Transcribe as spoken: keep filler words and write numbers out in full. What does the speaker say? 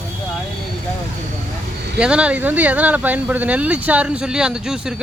வந்து ஆயுர்வேதிக்காக வச்சுருக்கோங்க. எதனால் இது வந்து எதனால் பயன்படுது? நெல்லிச்சாறுன்னு சொல்லி அந்த ஜூஸ் இருக்குது.